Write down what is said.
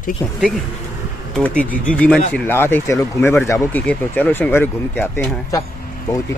ठीक है, ठीक है। तो ओती जीजू जी मन चिल्लात हे, चलो घूमे बर जाबो कहिके, तो चलो संगवारी घूम के आते हैं। बहुत ही।